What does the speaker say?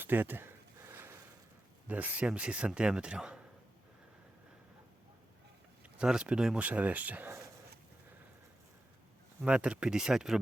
Пустити. Десь 70 сантиметрів. Зараз піду йому ще вище. Метр 50.